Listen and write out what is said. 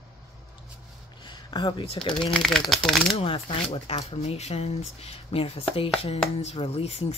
I hope you took advantage of the full moon last night with affirmations, manifestations, releasing